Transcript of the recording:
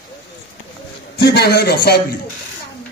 Tibo head of family.